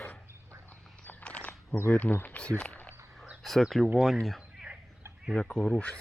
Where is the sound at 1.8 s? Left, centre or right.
Left.